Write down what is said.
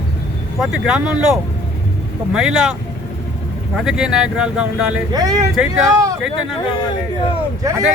ప్రతి గ్రామంలో ఒక మహిళ రాజకీయ నాయకురాలుగా ఉండాలి, చైతన్యం రావాలి. అదే.